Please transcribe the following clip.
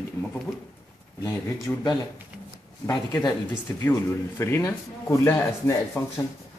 ال immovable اللي هي ال ridge وال palate. بعد كده ال vestibule وال frena كلها أثناء ال function.